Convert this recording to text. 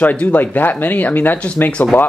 Should I do like that many? I mean, that just makes a lot